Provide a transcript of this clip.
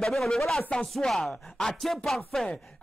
Babenga lokola encensoir, atie parfum.